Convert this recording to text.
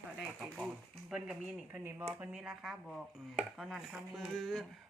ก็ได้ไปรูดเพิ่นก็มีนี่เพิ่นมีบอกเพิ่นมีราคาบอกเท่านั้นเท่านี้ ปื๊ด